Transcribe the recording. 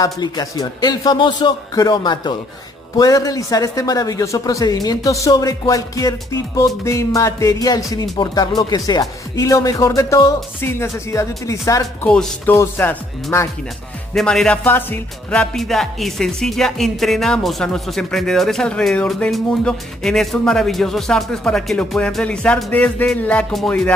Aplicación, el famoso Cromatodo. Puedes realizar este maravilloso procedimiento sobre cualquier tipo de material, sin importar lo que sea. Y lo mejor de todo, sin necesidad de utilizar costosas máquinas. De manera fácil, rápida y sencilla, entrenamos a nuestros emprendedores alrededor del mundo en estos maravillosos artes para que lo puedan realizar desde la comodidad.